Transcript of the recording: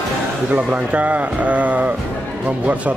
Di dalam rangka membuat suatu